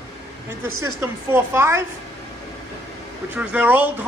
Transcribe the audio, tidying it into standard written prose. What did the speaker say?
Into system 4-5, which was their old